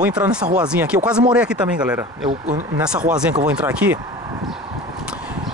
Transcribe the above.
Vou entrar nessa ruazinha aqui. Eu quase morei aqui também, galera. Nessa ruazinha que eu vou entrar aqui.